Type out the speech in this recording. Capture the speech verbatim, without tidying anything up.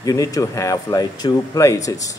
You need to have like two places.